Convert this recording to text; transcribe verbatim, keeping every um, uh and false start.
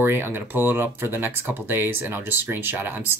I'm gonna pull it up for the next couple days and I'll just screenshot it. I'm